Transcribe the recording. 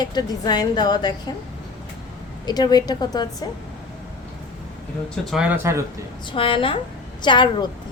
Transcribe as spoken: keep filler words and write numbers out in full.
একটা ডিজাইন দেওয়া দেখেন। এটার ওয়েটটা কত আছে? এটা হচ্ছে ছয় আনা চার রত্তি। ছয় আনা চার রত্তি।